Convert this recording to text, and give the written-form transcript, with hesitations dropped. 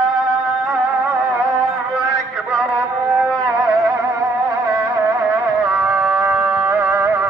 أكبر.